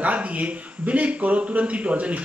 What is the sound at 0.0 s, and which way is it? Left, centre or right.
A man's voice, right.